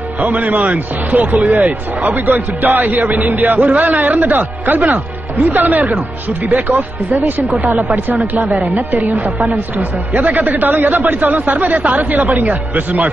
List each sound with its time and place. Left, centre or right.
0.2 s a man's voice: right
8.4 s a man's voice: right